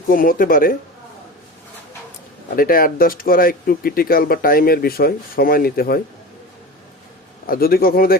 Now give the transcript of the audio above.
কম হতে পারে। আর এটা অ্যাডজাস্ট করা একটু ক্রিটিক্যাল বা টাইমের বিষয়, সময় নিতে হয়। আর যদি কখনো।